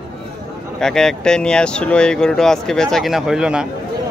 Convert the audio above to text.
কাকা একটাই নিয়ে আসছিল, এই গরুটাও আজকে বেচা কিনা হইল না।